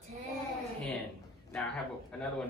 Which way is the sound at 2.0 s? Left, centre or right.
Centre.